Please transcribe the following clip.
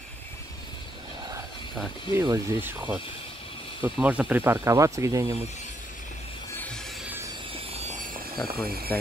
Так, и вот здесь вход. Тут можно припарковаться где-нибудь. Такое.